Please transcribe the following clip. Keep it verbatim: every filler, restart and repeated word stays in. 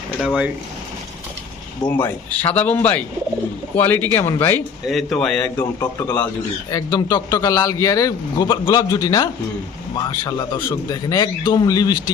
এটা ভাই বোম্বাই। সাদা বোম্বাই। কোয়ালিটি কেমন ভাই? এই তো ভাই, একদম টকটকা লাল জুড়ি। একদম টকটকা লাল গিয়ারের গোলাপ জুটি না? হুম। মাশাআল্লাহ, দর্শক দেখেন, একদম লিপস্টিক।